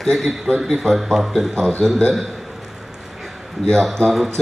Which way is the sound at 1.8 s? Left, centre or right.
Centre.